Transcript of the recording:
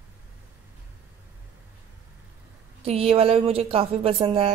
तो ये वाला भी मुझे काफ़ी पसंद आया।